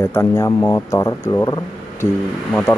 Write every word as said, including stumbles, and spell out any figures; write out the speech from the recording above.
Kelihatannya motor lur, di motor.